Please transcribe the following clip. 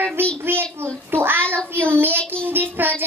Be grateful to all of you making this project.